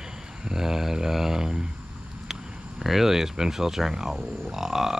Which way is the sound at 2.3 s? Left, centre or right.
Centre.